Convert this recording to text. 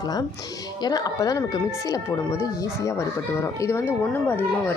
ஏன்னா அப்போ தான் நமக்கு மிக்சியில் போடும்போது ஈஸியாக வறுபட்டு வரும். இது வந்து ஒன்றும் அதிகமாக.